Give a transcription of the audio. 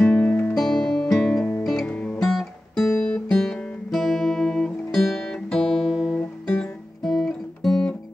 (no speech)